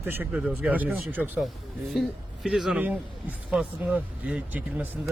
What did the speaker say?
Teşekkür ediyoruz geldiğiniz için. Çok sağ olun. Filiz Hanım. Bey'in istifasında çekilmesinde.